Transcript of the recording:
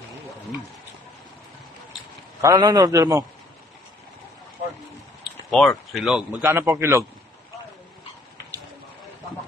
Kala ano order mo? Pork. Pork, silog. Magkano pork silog?